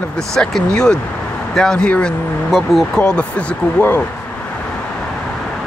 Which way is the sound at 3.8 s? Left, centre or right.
Left.